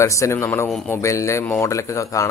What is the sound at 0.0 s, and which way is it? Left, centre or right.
A man's voice, centre.